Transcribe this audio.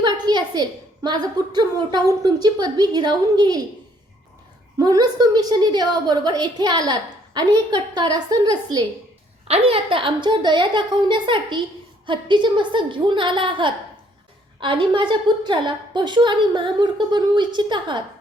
वाटली असेल, माझा पुत्र मोठा होऊन तुमची पदवी हिरावून घेईल, म्हणूनच तुम्ही शनिदेवाबरोबर येथे आलात आणि हे कटकारस्थान रचले. आणि आता आमच्यावर दया दाखवण्यासाठी हत्तीचे मस्तक घेऊन आला आहात आणि माझ्या पुत्राला पशु आणि महामूर्ख बनवू इच्छित आहात.